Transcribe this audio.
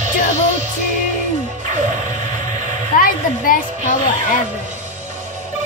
Double team! That is the best power ever.